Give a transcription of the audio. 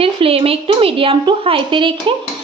Flame একটু medium to হাইতে রেখে।